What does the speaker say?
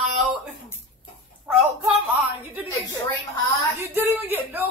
Oh, come on. You didn't even Extreme hot. You didn't even get no.